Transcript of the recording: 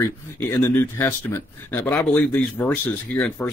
In the New Testament. But I believe these verses here in 1